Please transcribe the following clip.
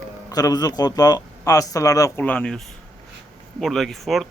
Kırmızı kodlu hastalarda kullanıyoruz. Buradaki Ford.